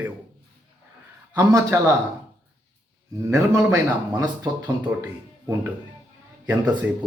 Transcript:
లేవు. అమ్మ చాలా నిర్మలమైన మనస్తత్వంతో ఉంటుంది. ఎంతసేపు.